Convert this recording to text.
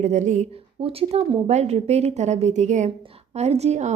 ವಿಡಿಯೋದಲ್ಲಿ ಉಚಿತ mobile repair ತರಬೇತಿಗೆ ಅರ್ಜಿ.